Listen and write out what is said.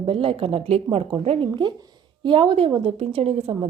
Bell ಐಕನ್ನ click ಮಾಡಿಕೊಂಡ್ರೆ ನಿಮಗೆ ಯಾವುದೇ ಒಂದು ಪಿಂಚಣಿಗೆ ಸಂಬಂಧ.